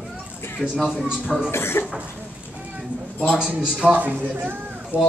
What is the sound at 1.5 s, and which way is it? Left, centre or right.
Speech, left.